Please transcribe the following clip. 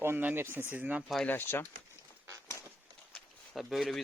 Onların hepsini sizinle paylaşacağım. Tabii böyle bir